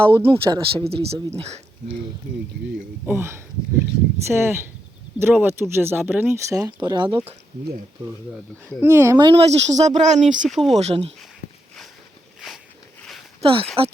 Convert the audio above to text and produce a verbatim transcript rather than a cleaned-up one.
А одну вчора ще відрізав від них. Не одну, дві, одну. О, це дрова тут вже забрані, все, порядок. Ні, порядок. Все. Ні, маю на увазі, що забрані, всі повожені. Так, а.